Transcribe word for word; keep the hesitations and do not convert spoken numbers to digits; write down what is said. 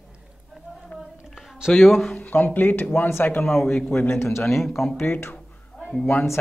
सो यो complete वान साइकलमा wavelength हुन्छ नि, कम्प्लिट वान।